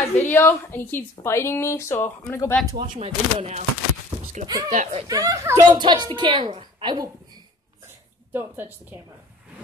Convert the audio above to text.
My video, and he keeps biting me, so I'm gonna go back to watching my video now. I'm just gonna put that right there. Don't touch the camera. I will. Don't touch the camera.